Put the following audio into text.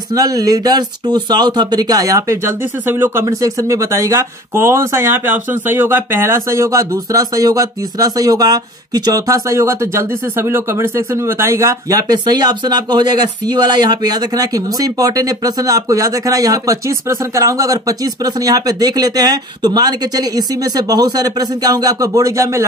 Leaders to South Africa. यहाँ पे जल्दी से सभी लोग कमेंट सेक्शन में बताइएगा कौन सा यहाँ पे ऑप्शन सही होगा, पहला सही होगा, दूसरा सही होगा, तीसरा सही होगा कि चौथा सही होगा। तो जल्दी से सभी लोग कमेंट सेक्शन में बताइएगा। यहाँ पे सही ऑप्शन आपका हो जाएगा सी वाला। यहाँ पे याद रखना कि सबसे इंपॉर्टेंट है प्रश्न आपको याद रखना। यहाँ 25 प्रश्न कराऊंगा, अगर 25 प्रश्न यहाँ पे देख लेते हैं तो मान के चलिए इसी में से बहुत सारे प्रश्न क्या होंगे आपका बोर्ड एग्जाम में।